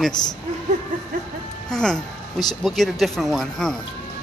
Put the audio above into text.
Huh. We'll get a different one, huh?